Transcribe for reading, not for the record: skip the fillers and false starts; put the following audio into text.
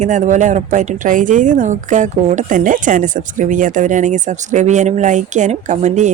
അതുപോലെ ഉറപ്പായിട്ടും ട്രൈ ചെയ്ത് നോക്കുക. കൂടെ തന്നെ ചാനൽ സബ്സ്ക്രൈബ് ചെയ്യാത്തവരാണെങ്കിൽ സബ്സ്ക്രൈബ് ചെയ്യാനും ലൈക്ക് ചെയ്യാനും കമൻറ്റ് ചെയ്യാനും.